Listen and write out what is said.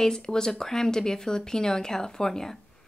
It was a crime to be a Filipino in California.